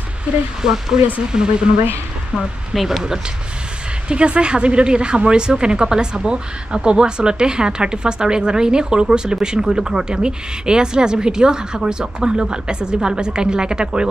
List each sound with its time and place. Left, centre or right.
0.6 s speech: centre
2.3 s speech: centre
4.1 s speech: right